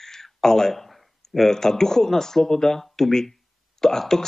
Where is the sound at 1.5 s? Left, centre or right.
Centre.